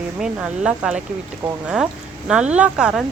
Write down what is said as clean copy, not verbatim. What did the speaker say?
நல்லா கலக்கி விட்டுக்கோங்க. நல்லா கரைஞ்சி.